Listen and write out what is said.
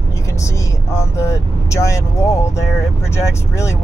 You can see on the giant wall there, it projects really